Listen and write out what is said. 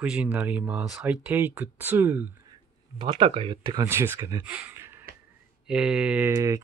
9時になります。はい、テイク2。またかよって感じですかね。